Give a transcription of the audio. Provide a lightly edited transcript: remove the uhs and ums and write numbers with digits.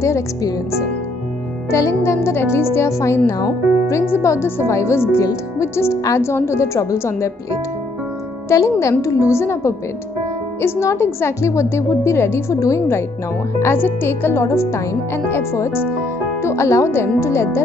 They are experiencing. Telling them that at least they are fine now brings about the survivor's guilt, which just adds on to the troubles on their plate. Telling them to loosen up a bit is not exactly what they would be ready for doing right now, as it takes a lot of time and efforts to allow them to let their